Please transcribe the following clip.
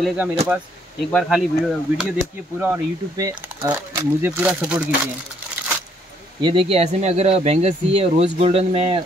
मिलेगा मेरे पास। एक बार खाली वीडियो देखिए पूरा और यूट्यूब पे मुझे पूरा सपोर्ट कीजिए। ये देखिए, ऐसे में अगर बैंगल्स चाहिए रोज़ गोल्डन में।